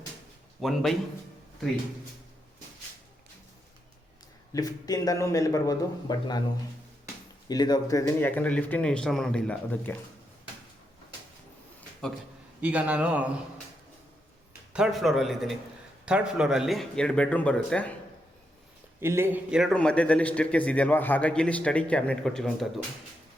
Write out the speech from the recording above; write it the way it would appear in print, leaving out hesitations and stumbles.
1/3. ಲಿಫ್ಟಿಂದನೂ ಮೇಲೆ ಬರ್ಬೋದು, ಬಟ್ ನಾನು ಇಲ್ಲಿಂದ ಹೋಗ್ತಾ ಇದ್ದೀನಿ, ಯಾಕೆಂದರೆ ಲಿಫ್ಟಿನ ಇನ್ಸ್ಟಾಲ್ ಮಾಡಿಲ್ಲ ಅದಕ್ಕೆ. ಓಕೆ, ಈಗ ನಾನು ಥರ್ಡ್ ಫ್ಲೋರಲ್ಲಿದ್ದೀನಿ. ಥರ್ಡ್ ಫ್ಲೋರಲ್ಲಿ ಎರಡು ಬೆಡ್ರೂಮ್ ಬರುತ್ತೆ. ಇಲ್ಲಿ ಎರಡರ ಮಧ್ಯದಲ್ಲಿ ಸ್ಟೇರ್ಕೇಸ್ ಇದೆಯಲ್ವಾ, ಹಾಗಾಗಿ ಇಲ್ಲಿ ಸ್ಟಡಿ ಕ್ಯಾಬಿನೆಟ್ ಕೊಟ್ಟಿರುವಂಥದ್ದು.